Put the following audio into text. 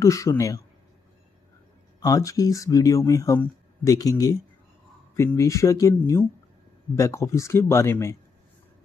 To शून्य। आज की इस वीडियो में हम देखेंगे फिनवेशिया के new back office के बारे में।